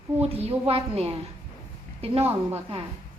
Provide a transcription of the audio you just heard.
ผู้ที่อยู่วัดเนี่ย เป็นน้องบ่ค่ะ